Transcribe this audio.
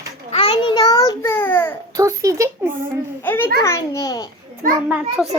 Anne ne oldu? Tost yiyecek misin? Evet anne. Tamam, ben tost.